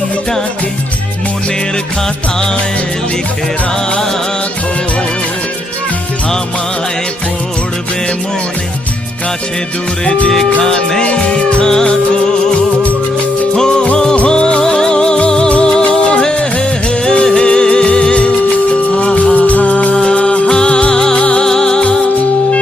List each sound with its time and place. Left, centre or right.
10.1 s music: left
10.6 s music: centre
11.0 s music: left
11.6 s music: centre
13.6 s music: centre
16.3 s music of bollywood: left
17.2 s music: left
20.5 s music: left
21.4 s music: centre